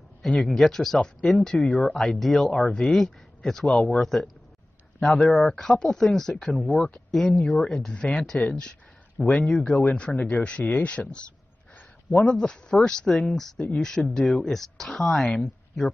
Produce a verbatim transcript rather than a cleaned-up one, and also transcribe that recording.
and you can get yourself into your ideal R V, it's well worth it. Now, there are a couple things that can work in your advantage when you go in for negotiations. One of the first things that you should do is time your